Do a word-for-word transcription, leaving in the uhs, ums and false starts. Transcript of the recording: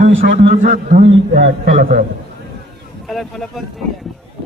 দুই শট হয়েছে, দুই এক ফলাফল। খেলার ফলাফল দুই এক।